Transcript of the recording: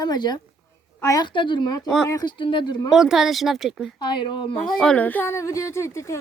Amacı ayakta durma, tek ayak üstünde durma. 10 tane şınav çekme. Hayır, o olmaz. Olur. Bir tane video çektik.